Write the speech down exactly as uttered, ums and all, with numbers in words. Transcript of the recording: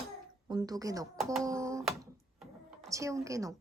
온도계 넣고 체온계 넣고.